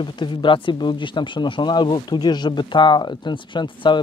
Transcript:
Żeby te wibracje były gdzieś tam przenoszone, albo tudzież żeby ten sprzęt cały